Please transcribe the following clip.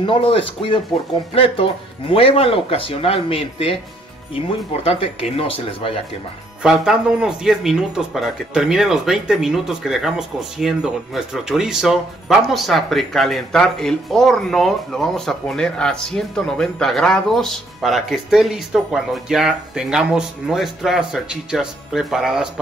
No lo descuiden por completo, muévanlo ocasionalmente y muy importante que no se les vaya a quemar. Faltando unos 10 minutos para que terminen los 20 minutos que dejamos cociendo nuestro chorizo, vamos a precalentar el horno, lo vamos a poner a 190 grados para que esté listo cuando ya tengamos nuestras salchichas preparadas.